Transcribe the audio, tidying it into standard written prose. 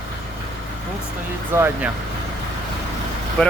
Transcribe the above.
Тут стоїть задня.